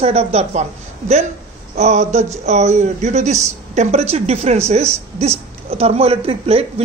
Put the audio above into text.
Side of that one. Then due to this temperature differences, this thermoelectric plate will